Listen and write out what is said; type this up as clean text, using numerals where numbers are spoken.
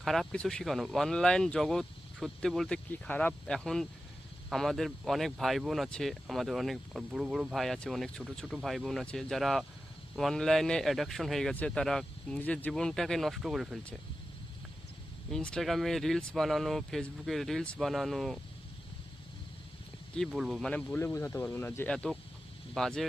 খারাপ কিছু শেখানো। অনলাইন জগৎ সত্যি বলতে কি খারাপ। এখন আমাদের অনেক ভাই বোন আছে, আমাদের অনেক বড় বড় ভাই আছে, অনেক ছোট ছোট ভাই বোন আছে, যারা অনলাইনে অ্যাডিকশন হয়ে গেছে, তারা নিজের জীবনটাকে নষ্ট করে ফেলছে। ইনস্টাগ্রামে রিলস বানানো, ফেসবুকে রিলস বানানো, কি বলবো, মানে বলে বোঝাতে পারবো না যে এত বাজে।